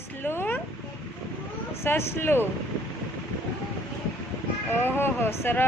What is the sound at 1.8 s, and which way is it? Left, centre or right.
Speech, left.